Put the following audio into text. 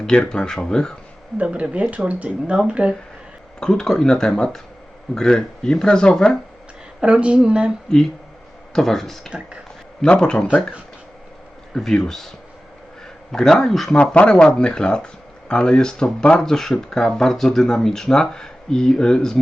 Gier planszowych. Dobry wieczór, dzień dobry. Krótko i na temat gry imprezowe, rodzinne i towarzyskie. Tak. Na początek Wirus. Gra już ma parę ładnych lat, ale jest to bardzo szybka, bardzo dynamiczna i z